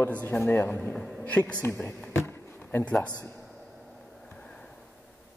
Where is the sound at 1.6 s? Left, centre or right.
Left.